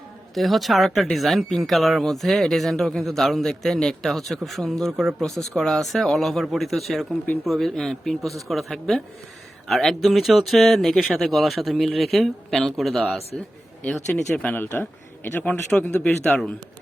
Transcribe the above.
তো এই হচ্ছে আর একটা ডিজাইন পিঙ্ক কালারের মধ্যে। এই ডিজাইনটাও কিন্তু দারুণ দেখতে। নেকটা হচ্ছে খুব সুন্দর করে প্রসেস করা আছে। অল ওভার বডিতে হচ্ছে এরকম প্রিন্ট প্রসেস করা থাকবে। আর একদম নিচে হচ্ছে নেকের সাথে গলার সাথে মিল রেখে প্যানেল করে দেওয়া আছে। এই হচ্ছে নিচের প্যানেলটা। এটার কন্ট্রাস্টটাও কিন্তু বেশ দারুণ।